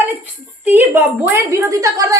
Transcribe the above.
মানে স্ত্রী বউয়ের বিরোধিতা করা।